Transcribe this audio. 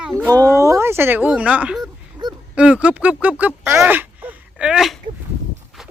โอ้ย ใส่จากอุ้มเนาะ เออ กึบกึบกึบกึบ เออ เออ